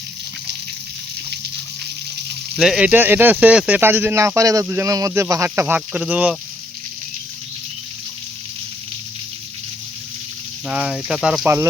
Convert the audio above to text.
এটা শেষ, এটা যদি না পারে তো দুজনের মধ্যে বাহারটা ভাগ করে দেবো। না, এটা তার পারলো।